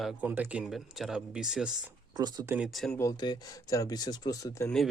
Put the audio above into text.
কোনটা কিনবেন। যারা বিসিএস প্রস্তুতি নিচ্ছেন বলতে যারা বিসিএস প্রস্তুতি নেবেন।